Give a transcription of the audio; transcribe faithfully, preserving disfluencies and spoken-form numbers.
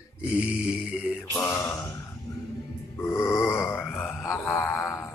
Evil.